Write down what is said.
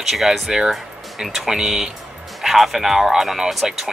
You guys there in 20, half an hour. I don't know, it's like 20.